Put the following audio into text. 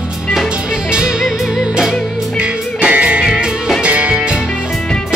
(no speech)